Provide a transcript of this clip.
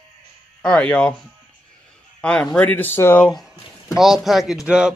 All right, y'all. I am ready to sell, all packaged up.